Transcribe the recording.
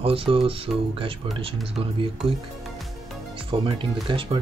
Also, so cache partition is going to be a quick. It's formatting the cache.